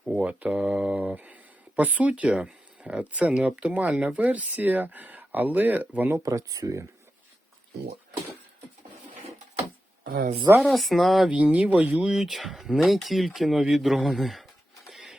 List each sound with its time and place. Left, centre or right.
0.0 s mantra: centre
0.3 s speech: centre
6.2 s speech: right
10.6 s speech: centre
11.3 s speech: centre
12.0 s speech: centre
14.8 s printer: centre